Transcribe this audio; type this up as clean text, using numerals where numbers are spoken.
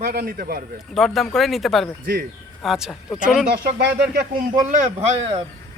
ভাইরা নিতে পারবে। দরদাম করে নিতে পারবে। জি। আচ্ছা, তো চলুন। দর্শক ভাইদেরকে কম বললে ভাই।